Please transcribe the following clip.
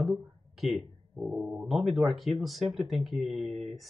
Que o nome do arquivo sempre tem que